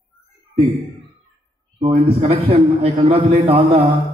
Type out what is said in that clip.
thing. So in this connection, I congratulate all the